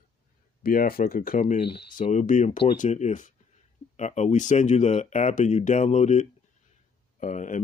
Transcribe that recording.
Biafra could come in. So it'll be important if we send you the app and you download it and